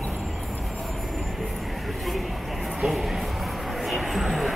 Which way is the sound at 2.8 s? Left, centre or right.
Centre.